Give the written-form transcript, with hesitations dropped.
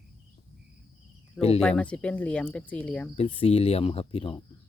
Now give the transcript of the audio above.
เป็นเหลี่ยม ลูบไปมันสิเป็นเหลี่ยมเป็นสี่เหลี่ยม เป็นสี่เหลี่ยมครับพี่น้อง